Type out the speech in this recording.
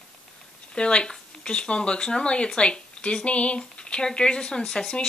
They're like just phone books. Normally it's like Disney characters. This one's Sesame